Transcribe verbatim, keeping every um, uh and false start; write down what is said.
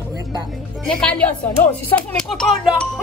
Ní kálí ọ̀sán náà ò sì sọ fún mi kó tó lọ.